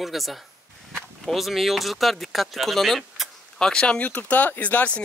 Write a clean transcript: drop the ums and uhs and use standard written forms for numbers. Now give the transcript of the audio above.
Burgaz'a. Oğuz'um iyi yolculuklar. Dikkatli kullanın. Canım benim. Akşam YouTube'da izlersiniz.